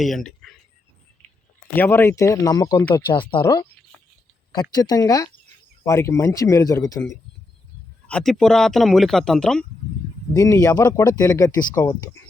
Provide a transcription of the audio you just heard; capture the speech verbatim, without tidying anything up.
చేయండి. ఎవరైతే నమ్మకంతో చేస్తారో ఖచ్చితంగా వారికి మంచి మేలు జరుగుతుంది. అతి పురాతన మూలికా తంత్రం, దీన్ని ఎవరు కూడా తేలిగ్గా తీసుకోవద్దు.